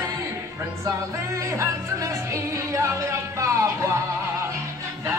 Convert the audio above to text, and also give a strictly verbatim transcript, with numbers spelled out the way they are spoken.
Prince Ali, handsome is he, Ali Ababwa.